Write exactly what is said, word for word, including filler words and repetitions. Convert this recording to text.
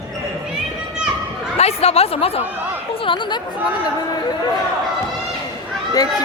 나이스, 나 맞았어, 맞아. 폭수 났는데? 폭수 났는데. 내.